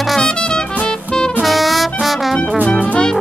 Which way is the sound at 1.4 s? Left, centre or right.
Centre.